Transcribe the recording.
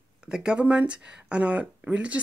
The government and our religious